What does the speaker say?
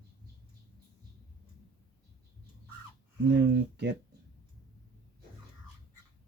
17